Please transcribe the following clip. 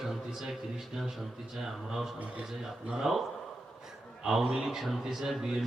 শান্তি চায়, খ্রিস্টান শান্তি চায়, আমরাও শান্তি চাই, আপনারাও। আওয়ামী লীগ শান্তি চায়, বিএনপি।